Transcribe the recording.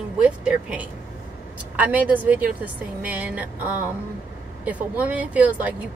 With their pain. I made this video to say, men, if a woman feels like you